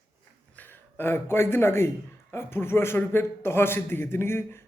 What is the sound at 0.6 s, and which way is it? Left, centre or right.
A man's voice, left.